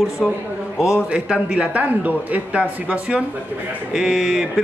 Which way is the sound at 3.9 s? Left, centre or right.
Centre.